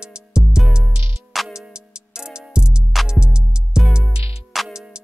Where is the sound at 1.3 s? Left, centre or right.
Centre.